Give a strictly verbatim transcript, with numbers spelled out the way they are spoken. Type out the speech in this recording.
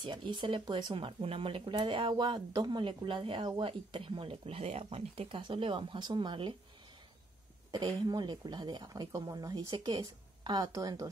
Y se le puede sumar una molécula de agua, dos moléculas de agua y tres moléculas de agua. En este caso le vamos a sumarle tres moléculas de agua. Y como nos dice que es ato, entonces